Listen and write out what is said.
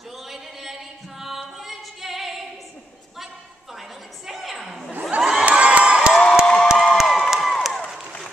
Join in any college games, like final exams.